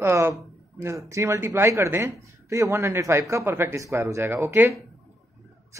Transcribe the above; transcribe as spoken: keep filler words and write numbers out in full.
Three multiply कर दें तो ये one hundred five का परफेक्ट स्क्वायर हो जाएगा। ओके।